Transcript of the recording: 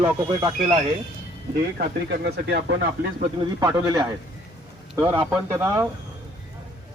लॉकअपमध्ये टाकलेला आहे हे खात्री करण्यासाठी आपण आपलेच प्रतिनिधी पाठवलेले आहेत. तर आपण त्यांना.